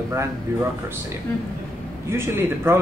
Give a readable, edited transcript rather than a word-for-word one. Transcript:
Brand bureaucracy. Usually the problem.